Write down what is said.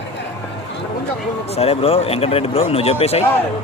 సరే bro, Venkatareddy bro, నువ్వు చెప్పేసాయి.